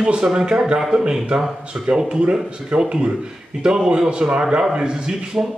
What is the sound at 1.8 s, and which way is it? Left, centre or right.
Speech, right.